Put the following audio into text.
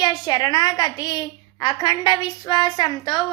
శరణాగతి అఖండ విశ్వాసంతో.